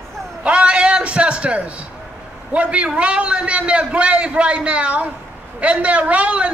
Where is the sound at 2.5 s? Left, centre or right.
Centre.